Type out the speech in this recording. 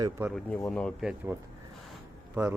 Пару днів воно опять от пару.